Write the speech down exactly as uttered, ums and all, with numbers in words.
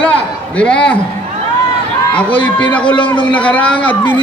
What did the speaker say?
Di ba? Ako'y pinakulong nung nakaraang administrasyon.